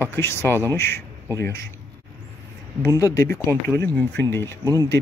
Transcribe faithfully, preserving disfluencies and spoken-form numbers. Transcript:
Akış sağlamış oluyor. Bunda debi kontrolü mümkün değil. Bunun debi